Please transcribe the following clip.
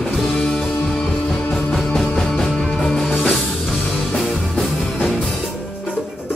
(no speech)